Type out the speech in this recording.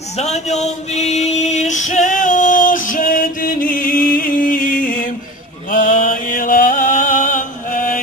Za njom više ožednim, la ilahe.